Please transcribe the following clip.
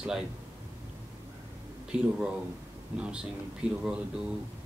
Like Peter roll, you know what I'm saying? When you Peter roll a dude.